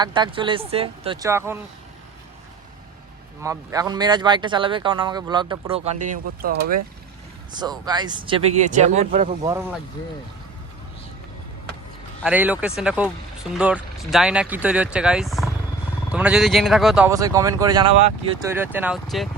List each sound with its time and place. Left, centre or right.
0.0 s speech: centre
3.4 s speech: centre; by 6.7 s right
7.5 s speech: centre
12.2 s speech: centre